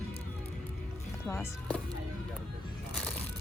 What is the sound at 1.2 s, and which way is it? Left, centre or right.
Speech, centre.